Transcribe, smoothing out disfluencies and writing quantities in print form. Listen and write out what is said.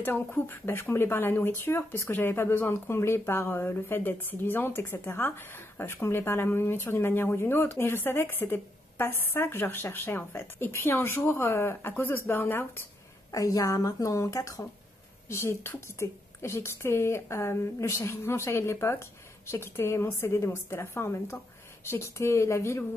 En couple, je comblais par la nourriture, puisque j'avais pas besoin de combler par le fait d'être séduisante, etc. Je comblais par la nourriture d'une manière ou d'une autre. Et je savais que c'était pas ça que je recherchais en fait. Et puis un jour, à cause de ce burn-out, il y a maintenant 4 ans, j'ai tout quitté. J'ai quitté mon chéri de l'époque, j'ai quitté mon CDD, bon c'était la fin en même temps. J'ai quitté la ville où